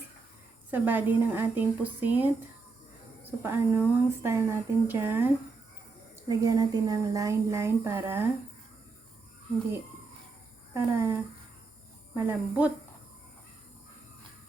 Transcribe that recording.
Sa body ng ating pusit. So, paano ang style natin dyan? Lagyan natin ng line-line para malambot.